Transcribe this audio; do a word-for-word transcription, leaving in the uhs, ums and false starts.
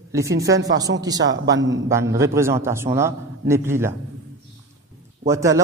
Les fin fait une façon qui sa ban, ban représentation là n'est plus là.